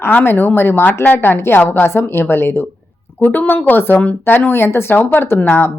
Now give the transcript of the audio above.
ఆమెను మరి మాట్లాడటానికి అవకాశం ఇవ్వలేదు. కుటుంబం కోసం తను ఎంత శ్రమపడుతున్నా.